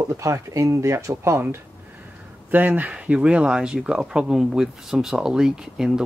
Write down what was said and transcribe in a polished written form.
Put the pipe in the actual pond, then you realise you've got a problem with some sort of leak in the